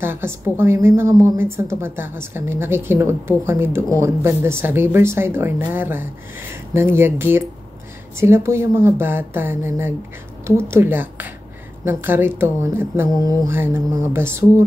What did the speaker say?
Takas po kami. May mga moments na tumatakas kami. Nakikinood po kami doon, banda sa Riverside or Nara, ng Yagit. Sila po yung mga bata na nagtutulak ng kariton at nangunguha ng mga basura.